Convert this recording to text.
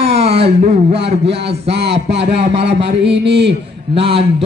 Luar biasa pada malam hari ini Nanda.